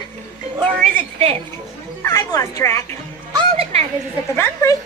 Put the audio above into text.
Or is it fifth? I've lost track. All that matters is that the runway